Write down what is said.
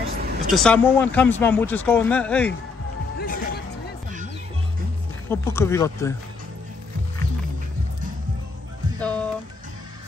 If the Samoa one comes, Mum, we'll just go on that, hey? What book have you got there? The.